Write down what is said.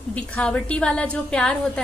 दिखावटी वाला जो प्यार होता